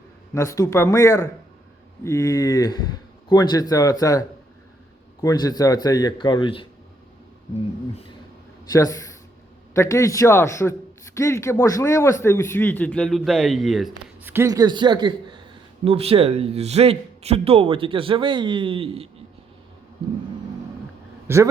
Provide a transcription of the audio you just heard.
Наступе мир і кончиться оце, як кажуть, зараз такий час, що скільки можливостей у світі для людей є, скільки всяких, ну, взагалі, жить чудово, тільки живи і. Живи.